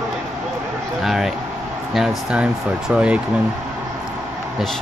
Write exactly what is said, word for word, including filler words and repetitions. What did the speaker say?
Alright, now it's time for Troy Aikman. The